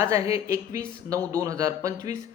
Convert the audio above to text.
आज आहे 21/9/2025.